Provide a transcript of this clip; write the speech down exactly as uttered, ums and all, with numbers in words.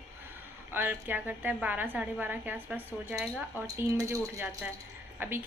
और क्या करता है, बारह साढ़े बारह के आसपास सो जाएगा और तीन बजे उठ जाता है। अभी।